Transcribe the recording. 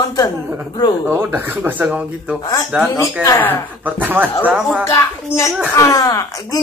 Konten, bro. Oh, udah kan gak usah ngomong gitu. Dan oke, pertama-tama. Buka.